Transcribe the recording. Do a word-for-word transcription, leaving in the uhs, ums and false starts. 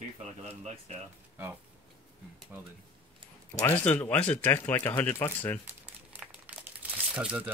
Three for like eleven bucks though. Oh. Hmm, well then. Why is the why is the deck like a hundred bucks then? It's because of the.